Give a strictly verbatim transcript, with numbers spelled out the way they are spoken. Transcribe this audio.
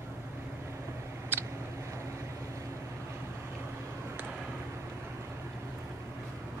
(no speech)